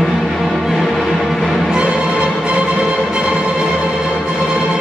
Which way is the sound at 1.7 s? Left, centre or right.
Centre.